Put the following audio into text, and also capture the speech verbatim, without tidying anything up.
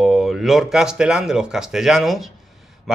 Lord Castellan, de los castellanos.